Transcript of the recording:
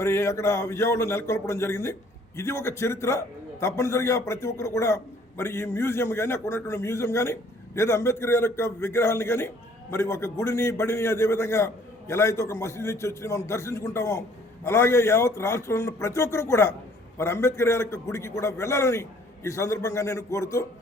మరి అక్కడ విజయవాడలో నెలకొల్పడం జరిగింది. ఇది ఒక చరిత్ర. తప్పనిసరిగా ప్రతి ఒక్కరు కూడా మరి ఈ మ్యూజియం కానీ, అక్కడ ఉన్నటువంటి మ్యూజియం కానీ, లేదా అంబేద్కర్ గారి యొక్క విగ్రహాన్ని కానీ, మరి ఒక గుడిని బడిని అదేవిధంగా ఎలా అయితే ఒక మసీదుని చర్చిని మనం దర్శించుకుంటామో అలాగే యావత్ రాష్ట్రంలో ఉన్న ప్రతి ఒక్కరు కూడా మరి అంబేద్కర్ గారి యొక్క గుడికి కూడా వెళ్ళాలని ఈ సందర్భంగా నేను కోరుతూ.